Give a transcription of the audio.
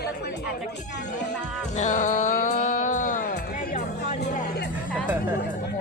อาจจะคิดถึงแม่บ้าง เนอะ แม่ยอมข้อนี้แหละ